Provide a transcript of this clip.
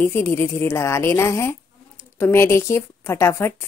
इसे धीरे धीरे लगा लेना है। तो मैं देखिए फटाफट।